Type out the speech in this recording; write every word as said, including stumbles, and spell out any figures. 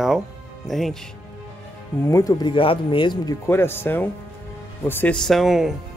Né, gente? Muito obrigado mesmo, de coração. Vocês são